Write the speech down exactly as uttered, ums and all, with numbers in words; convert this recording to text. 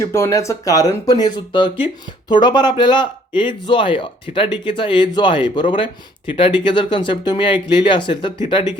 Shift होण्याचं कारण पण हेच होतं की थोडंफार आपल्याला एज जो आहे, थिटा डिकेचा एज जो आहे, बरोबर आहे. थिटा डिके जर कन्सेप्ट तुम्ही ऐकलेली असेल तर थिटा डिके.